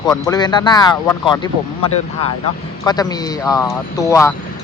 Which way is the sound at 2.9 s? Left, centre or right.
Centre.